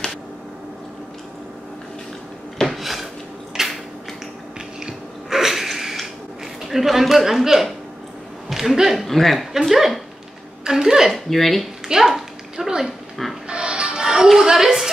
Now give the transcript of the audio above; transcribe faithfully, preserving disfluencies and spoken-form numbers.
I'm good, I'm good, I'm good. I'm good. Okay. I'm good. I'm good. You ready? Yeah, totally. Mm. Oh, that is